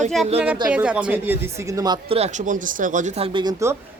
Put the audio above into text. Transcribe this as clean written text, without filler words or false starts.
আপনারা পেয়ে যাচ্ছেন। কমিয়ে দিয়ে দিচ্ছি কিন্তু মাত্র 150 টাকা গজে থাকবে কিন্তু।